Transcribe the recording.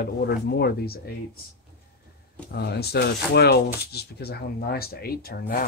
I'd ordered more of these 8s instead of 12s, just because of how nice the 8 turned out.